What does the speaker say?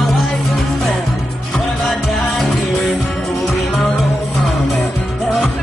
Wife and family. What if I die here? Who'll be my role model?